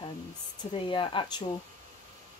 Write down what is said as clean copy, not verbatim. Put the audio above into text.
Pens, to the actual.